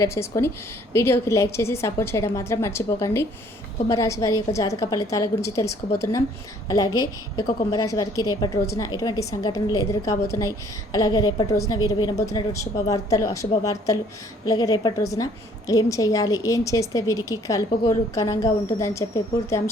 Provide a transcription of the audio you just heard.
చేసుకొని వీడియోకి లైక్ చేసి సపోర్ట్ చేయడం మాత్రం మర్చిపోకండి. కుంభరాశి వారి యొక్క జాతక ఫలితాల గురించి తెలుసుకోబోతున్నాం. అలాగే ఈ యొక్క కుంభరాశి వారికి రేపటి రోజున ఎటువంటి సంఘటనలు ఎదురు కాబోతున్నాయి, అలాగే రేపటి రోజున వీరు వినబోతున్నటువంటి శుభవార్తలు, అశుభ వార్తలు, అలాగే రేపటి రోజున ఏం చేయాలి, ఏం చేస్తే వీరికి కలుపుగోలు ఘనంగా ఉంటుందని చెప్పే పూర్తి.